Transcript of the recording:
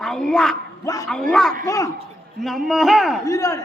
அவ்வா அவ்வா. உங்க அம்மா. உயிரோட.